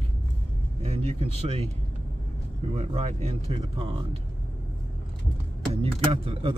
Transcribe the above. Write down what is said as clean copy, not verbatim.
And you can see we went right into the pond. And you've got the other